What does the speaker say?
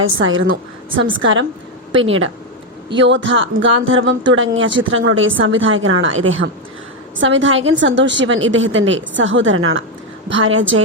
വയസ്സായിരുന്നു. സംസ്കാരം പിന്നീട്. യോധ, ഗാന്ധർവം തുടങ്ങിയ ചിത്രങ്ങളുടെ സംവിധായകനാണ് ഇദ്ദേഹം. സംവിധായകൻ സന്തോഷ് ശിവൻ ഇദ്ദേഹത്തിന്റെ സഹോദരനാണ്. ഭാര്യ.